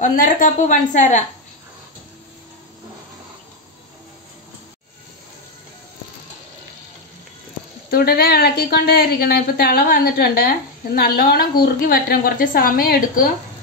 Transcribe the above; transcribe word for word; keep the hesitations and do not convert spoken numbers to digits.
ഒന്നര കപ്പ് പഞ്ചസാര. തുടരെ ഇളക്കിക്കൊണ്ടേയിരിക്കണം. ഇപ്പൊ തിള വന്നിട്ടുണ്ട്. നല്ലോണം കുറുകി വറ്റണം, കുറച്ച് സമയം എടുക്കും.